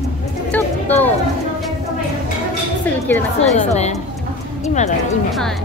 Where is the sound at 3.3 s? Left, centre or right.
Left.